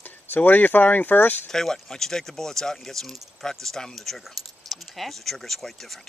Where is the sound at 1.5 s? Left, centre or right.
Centre.